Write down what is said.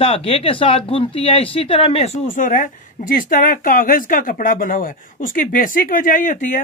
धागे के साथ बुनती है, इसी तरह महसूस हो रहा है जिस तरह कागज का कपड़ा बना हुआ है। उसकी बेसिक वजह ये होती है।